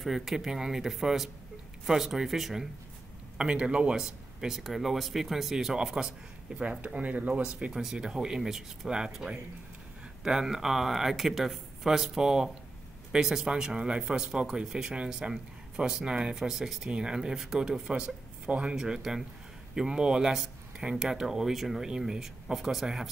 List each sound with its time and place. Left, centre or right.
0.0 s speech: centre
3.3 s speech: centre
3.9 s speech: centre
16.3 s speech: centre